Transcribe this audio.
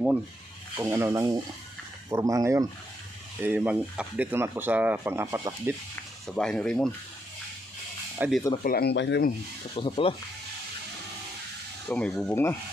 Raymond kung ano nang forma ngayon. Eh, mag-update naman ako sa pang-apat update sa bahay ni Raymond. Ay, dito na pala ang bahay ni Raymond. Tapos na pala. Ito, may bubong na.